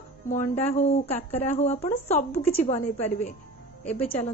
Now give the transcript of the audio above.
ମଣ୍ଡା ହଉ, କାକରା ହଉ, ଆପଣ ସବୁ କିଛି ବନେଇ ପାରିବେ। ଏବେ ଚାଲନ୍ତୁ।